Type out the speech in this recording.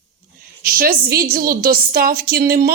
Ще з відділу доставки нема.